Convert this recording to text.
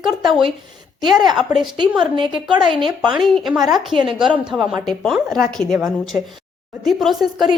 કરતા હોય ત્યારે આપણે સ્ટીમરને કે કડાઈને પાણી એમાં રાખી અને ગરમ થવા માટે પણ રાખી દેવાનું છે. બધી પ્રોસેસ કરી.